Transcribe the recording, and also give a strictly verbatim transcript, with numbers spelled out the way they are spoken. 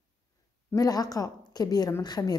ملعقة كبيرة من خميرة.